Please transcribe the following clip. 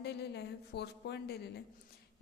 दिलेलं आहे, fourth point दिलेलं आहे.